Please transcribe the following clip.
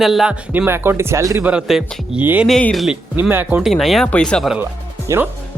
ನಿಮ್ಮ ಅಕೌಂಟಿಗೆ ಸ್ಯಾಲ್ರಿ ಬರುತ್ತೆ, ಏನೇ ಇರಲಿ, ನಿಮ್ಮ ಅಕೌಂಟಿಗೆ ನಯಾ ಪೈಸಾ ಬರಲ್ಲ. ಏನೋ.